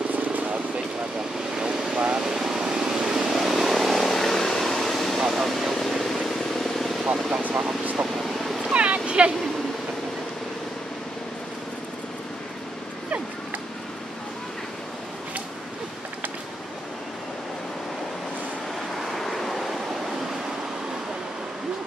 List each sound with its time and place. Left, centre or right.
0.1 s vehicle: right
2.0 s vehicle: right
2.2 s vehicle: centre
3.3 s vehicle: centre
8.2 s cat: centre
8.7 s a sound: right
18.9 s waves: centre